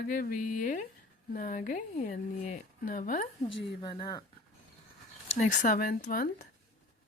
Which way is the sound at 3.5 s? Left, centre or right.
Left.